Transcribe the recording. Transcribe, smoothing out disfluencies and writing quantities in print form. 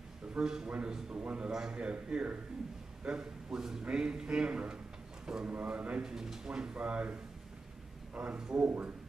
The first one is the one that I have here. That was his main camera from 1925 on forward.